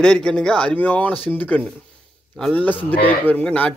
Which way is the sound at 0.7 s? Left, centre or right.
Left.